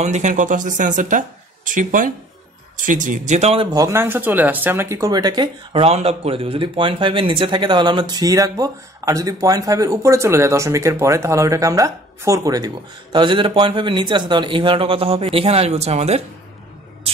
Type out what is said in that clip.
আমাদের এখানে কত আসতেছে অ্যান্সারটা? 3.33। যেহেতু আমাদের ভগ্নাংশ চলে আসছে, আমরা কি করবো, এটাকে রাউন্ড আপ করে দেবো। যদি 0.5 এর নিচে থাকে তাহলে আমরা 3 রাখবো, আর যদি 0.5 এর উপরে চলে যায় দশমিকের পরে তাহলে ওটাকে আমরা 4 করে দিব। তাহলে যদি এটা 0.5 এর নিচে আসে তাহলে এই ভ্যালুটা কত হবে, এখানে আসবে হচ্ছে আমাদের।